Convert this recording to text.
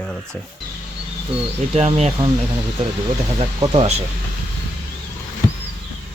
দেখা যাচ্ছে। তো এটা আমি এখন এখানে ভিতরে দিব, দেখা যাক কত আসে।